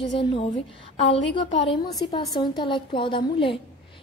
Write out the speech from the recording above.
XIX a Liga para a Emancipação Intelectual da Mulher.